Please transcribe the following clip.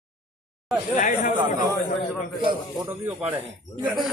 Photo કયો પાડે?